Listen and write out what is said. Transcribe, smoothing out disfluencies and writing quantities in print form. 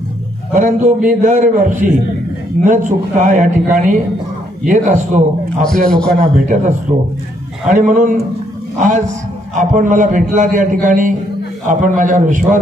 परंतु मी दरवर्षी न चुकता या ठिकाणी येत असतो, आपल्या लोकांना भेटत असतो आणि म्हणून आज आपण मला भेटलात या ठिकाणी, आपण माझ्यावर विश्वास.